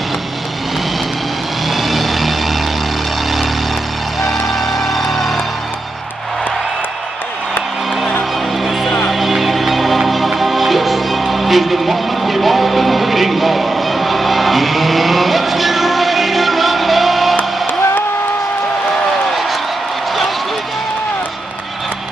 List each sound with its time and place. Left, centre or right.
1.7 s vehicle: centre
4.2 s music: centre
9.1 s music: centre
17.4 s music: left